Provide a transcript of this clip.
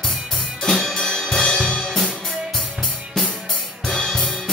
(no speech)